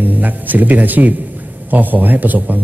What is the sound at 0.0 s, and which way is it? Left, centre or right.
A man's voice, right.